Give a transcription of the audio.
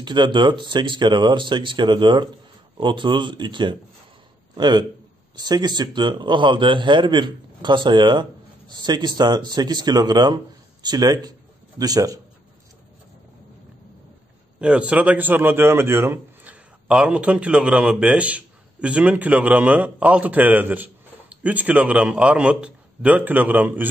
2'de 4, 8 kere var. 8 kere 4, 32. Evet, 8 çıktı. O halde her bir kasaya 8 kilogram çilek düşer. Evet, sıradaki soruma devam ediyorum. Armutun kilogramı 5, üzümün kilogramı 6 TL'dir. 3 kilogram armut, 4 kilogram üzüm.